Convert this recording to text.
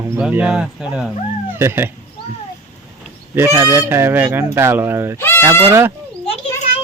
બંગા ચડવા માંડ્યા. બેઠા બેઠા હવે કંટાળો આવે છે. કાં પોરો?